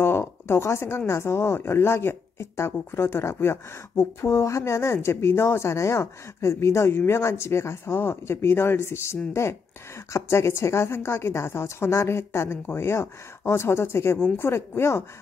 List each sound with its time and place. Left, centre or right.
0.0 s speech: left